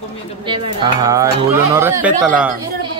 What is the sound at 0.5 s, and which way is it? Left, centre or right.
A man's voice, centre.